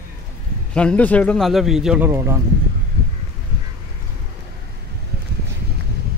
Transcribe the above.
രണ്ട് സൈഡും നല്ല വീതിയുള്ള റോഡാണ്.